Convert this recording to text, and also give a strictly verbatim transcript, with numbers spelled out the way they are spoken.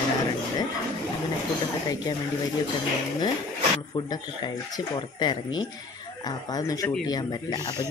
വരാറുണ്ട്. അങ്ങനെ ഫുഡൊക്കെ കഴിക്കാൻ വേണ്ടി വരിയൊക്കെ നിന്ന് നമ്മൾ ഫുഡൊക്കെ കഴിച്ച് പുറത്തിറങ്ങി. അപ്പോൾ അതൊന്നും ഷൂട്ട് ചെയ്യാൻ പറ്റില്ല. അപ്പം.